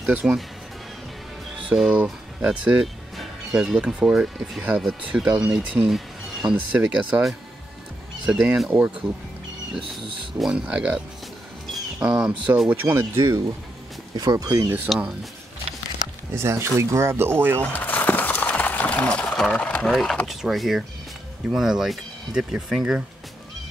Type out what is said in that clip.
This one. So that's it. If you guys are looking for it, if you have a 2018 Honda Civic Si, sedan or coupe, this is the one I got. So what you want to do before putting this on is actually grab the oil, come out the car, right, which is right here. You want to like dip your finger.